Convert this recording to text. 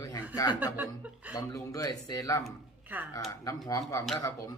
แห่งการครับผมบำรุงด้วยเซรั่ม ค่ะ น้ำหอมพร้อมนะครับผม